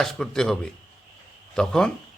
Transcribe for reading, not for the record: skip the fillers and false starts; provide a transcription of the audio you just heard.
করতে হবে। তখন।